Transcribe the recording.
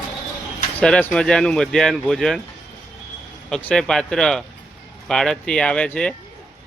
સરસ મજાનું મધ્યાહન ભોજન અક્ષય પાત્ર ભારતથી આવે છે.